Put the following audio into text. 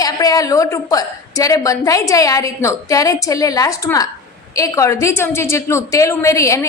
આપણે આ લોટ ઉપર જ્યારે બંધાઈ જાય આ રીતનો, ત્યારે છેલ્લે લાસ્ટમાં એક અડધી ચમચી જેટલું તેલ ઉમેરી અને